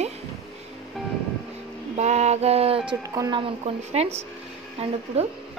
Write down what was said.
బాగా చుట్టుకున్నాం అనుకోండి friends. And ఇప్పుడు.